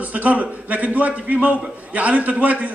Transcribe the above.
استقرت، لكن دلوقتي في موجه. يعني انت دلوقتي.